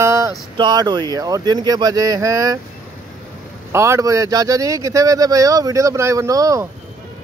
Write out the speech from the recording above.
Start हुई है और दिन के बजे हैं 8 बजे। चाचा जी, कित्थे वेंदे पे हो? वीडियो तो बनाई वन्नो।